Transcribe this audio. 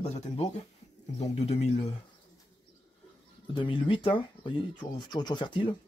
Basse-Wartenburg, donc de 2008, hein, vous voyez, toujours, toujours, toujours fertile.